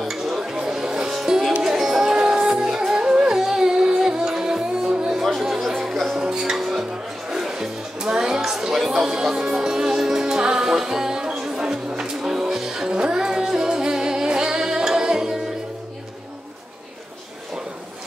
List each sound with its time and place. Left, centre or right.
0.0 s dishes: centre
1.6 s music: centre
5.9 s music: centre
6.1 s music: centre
6.5 s music: centre